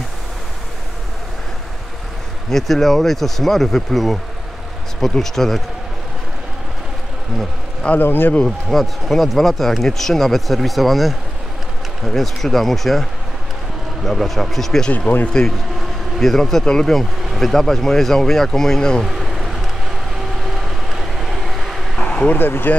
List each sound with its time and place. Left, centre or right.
2.5 s speech: centre
8.0 s speech: left
8.5 s speech: centre
14.0 s speech: centre
14.9 s speech: left
15.2 s speech: centre
19.0 s vehicle: centre
22.0 s a sound: left
22.4 s speech: left